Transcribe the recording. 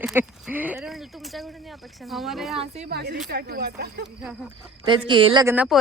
तरी म्हणलं तुमच्याकडून ही अपेक्षा. हमारे यहाँ से ही भाषण स्टार्ट हुआ था. तेच की लग्न.